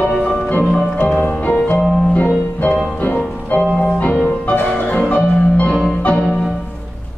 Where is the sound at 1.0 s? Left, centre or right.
Left.